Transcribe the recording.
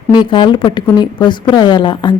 నీ కాళ్ళు పట్టుకుని పసుపు రాయాలా?